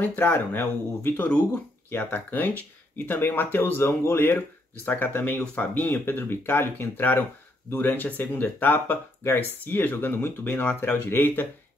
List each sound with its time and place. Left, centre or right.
0.0 s speech: left
0.3 s speech: left